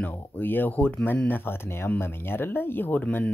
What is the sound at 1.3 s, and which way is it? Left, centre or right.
Speech, left.